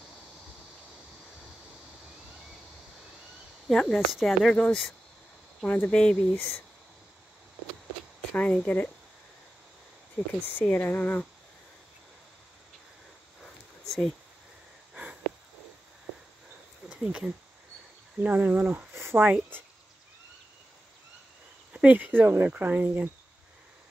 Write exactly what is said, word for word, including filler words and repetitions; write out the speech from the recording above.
Yep, that's Dad. There goes one of the babies. Trying to get it. If you can see it, I don't know. Let's see. Thinking another little flight. The baby's over there crying again.